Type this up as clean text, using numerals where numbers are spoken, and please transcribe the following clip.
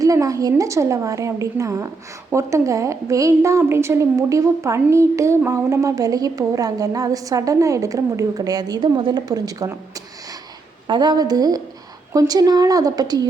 இல்லை, நான் என்ன சொல்ல வரேன் அப்படின்னா, ஒருத்தங்க வேண்டாம் அப்படின்னு சொல்லி முடிவு பண்ணிட்டு மௌனமாக விலகி போகிறாங்கன்னா அது சடனாக எடுக்கிற முடிவு கிடையாது. இதை முதல்ல புரிஞ்சுக்கணும். அதாவது கொஞ்ச நாள் அதை பற்றி.